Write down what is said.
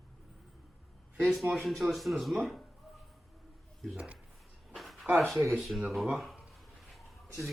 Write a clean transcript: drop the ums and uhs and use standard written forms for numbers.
Face motion çalıştınız mı? Güzel. Karşıya geçtiğinde baba. Çizgi.